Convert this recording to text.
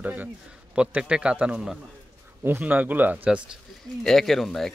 টাকা। প্রত্যেকটা কাতান ওড়না, ওড়নাগুলা জাস্ট একের ওড়না।